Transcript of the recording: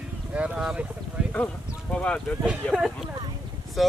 And เพราะว่าเดี๋ยวจะเหยียบผม So.